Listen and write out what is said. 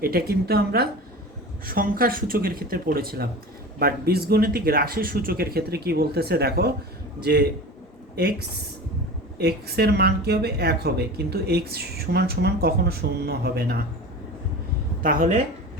এটা কিন্তু আমরা সংখ্যার সূচকের ক্ষেত্রে পড়েছিলাম, বাট বীজগণিতিক রাশির সূচকের ক্ষেত্রে কি বলতেছে দেখো, যে এক্স এর মান কি হবে? এক হবে, কিন্তু এক্স সমান সমান কখনো শূন্য হবে না। তাহলে